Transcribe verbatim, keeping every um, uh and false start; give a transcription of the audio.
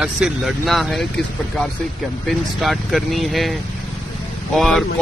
से लड़ना है, किस प्रकार से कैंपेन स्टार्ट करनी है और।